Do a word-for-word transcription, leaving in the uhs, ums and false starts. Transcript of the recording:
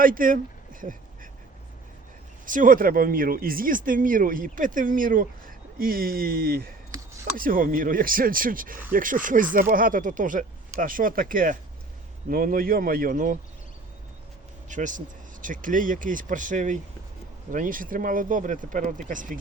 Всього треба в міру. І з'їсти в міру, і пити в міру, і та всього в міру. Якщо, якщо, якщо щось забагато, то то вже. Та що таке? Ну, ну йо-майо, ну. Щось, чи клей якийсь паршивий. Раніше тримало добре, тепер от якась фігня.